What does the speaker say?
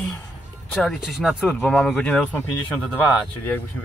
Trzeba liczyć na cud, bo mamy godzinę 8:52, czyli jakbyśmy